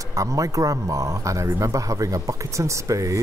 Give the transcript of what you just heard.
and my grandma, and I remember having a bucket and spade.